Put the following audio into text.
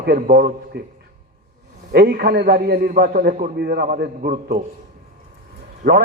বড় স্ক্রিপ্ট। এইখানে দাঁড়িয়ে নির্বাচনে কর্মীদের আমাদের গুরুত্ব। লড়াই।